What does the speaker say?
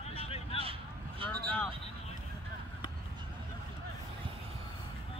Third down.